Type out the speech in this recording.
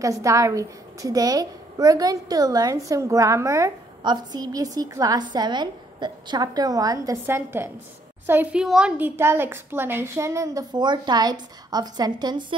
Diary. Today we're going to learn some grammar of CBSE Class 7, Chapter 1, the sentence. So if you want detailed explanation in the four types of sentences,